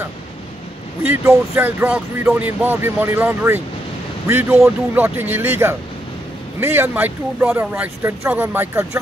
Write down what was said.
We don't sell drugs, we don't involve in money laundering. We don't do nothing illegal. Me and my two brothers, Royston Chung and Michael Chung,